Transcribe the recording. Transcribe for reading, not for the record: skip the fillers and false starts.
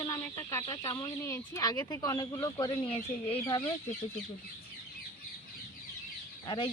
আমি একটা কাঁটা চামচ নিয়েছি, আগে থেকে অনেকগুলো করে নিয়েছি, এইভাবে চেপে চেপে দিচ্ছি। আর এই।